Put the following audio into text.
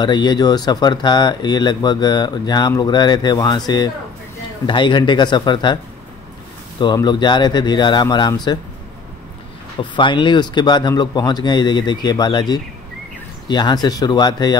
और ये जो सफ़र था ये लगभग जहाँ हम लोग रह रहे थे वहाँ से 2.5 घंटे का सफ़र था। तो हम लोग जा रहे थे धीरे आराम आराम से। और फाइनली उसके बाद हम लोग पहुँच गए। ये देखिए बालाजी, यहाँ से शुरुआत है।